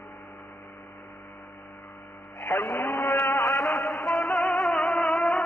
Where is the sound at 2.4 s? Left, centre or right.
Left.